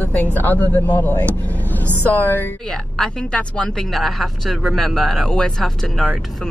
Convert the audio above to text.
Things other than modeling. So yeah, I think that's one thing that I have to remember and I always have to note for